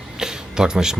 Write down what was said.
Так, значить.